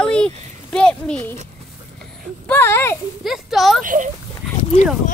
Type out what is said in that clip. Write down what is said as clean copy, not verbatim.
Bit me. But this dog.